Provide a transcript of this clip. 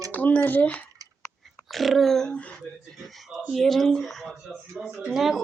Bunları yerine.